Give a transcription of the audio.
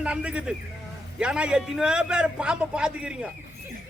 நடந்துக்குது. ஏன்னா எத்தனையோ பேர் பாம்பை பாத்துக்கிறீங்க.